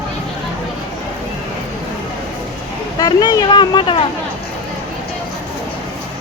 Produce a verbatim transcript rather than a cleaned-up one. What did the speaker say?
தருணா, இங்கே வா, அம்மாட்ட வா.